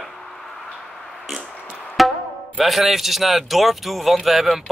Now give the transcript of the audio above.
Wij gaan eventjes naar het dorp toe, want we hebben een